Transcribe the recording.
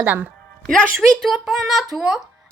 Adam. La światło ponadło.